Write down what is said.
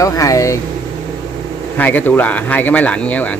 Hai cái tủ lạnh, hai cái máy lạnh nha các bạn.